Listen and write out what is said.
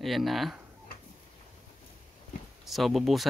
Ayan na. So bubusan.